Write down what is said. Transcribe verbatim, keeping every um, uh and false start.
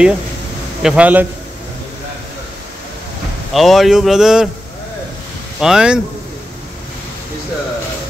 كيف حالك؟ How are you, brother? Fine? It's uh,